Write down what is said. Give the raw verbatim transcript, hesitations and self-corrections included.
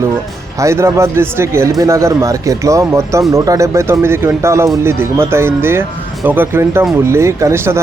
Hyderabad district LB Nagar మార్కెట్లో మొత్తం నూట డెబ్బై తొమ్మిది క్వింటాల ఉల్లి దిగుమతయింది. ఒక క్వింటం ఉల్లి కనిష్ట ధర.